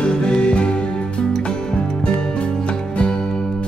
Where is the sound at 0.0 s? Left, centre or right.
Left.